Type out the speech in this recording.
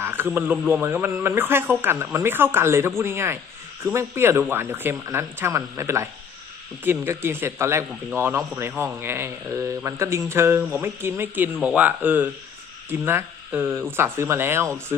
คือมันรวมๆมันก็มันไม่ค่อยเข้ากันอะมันไม่เข้ากันเลยถ้าพูดง่ายๆคือแม่งเปรี้ยวเดี๋ยวหวานเดี๋ยวเค็มอันนั้นช่างมันไม่เป็นไร กินก็กินเสร็จตอนแรกผมไปงอน้องผมในห้องไงเออมันก็ดิงเชิงบอกไม่กินไม่กินบอกว่า เออ กินนะเอออุตส่าห์ซื้อมาแล้วซื้อ